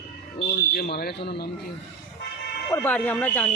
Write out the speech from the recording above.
ওর যে মারা গেছে ওনার নাম কি? ওর বাড়ি আমরা জানি।